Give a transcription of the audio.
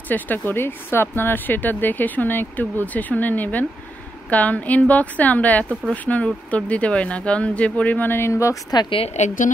চেষ্টা করি। সো আপনারা সেটা দেখে শুনে একটু বুঝে শুনে নেবেন, কারণ ইনবক্সে আমরা এত প্রশ্নের উত্তর দিতে পারি না, কারণ যে পরিমাণের ইনবক্স থাকে একজনের।